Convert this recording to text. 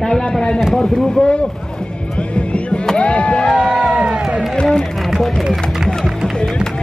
Tabla para el mejor truco. Melon a tope.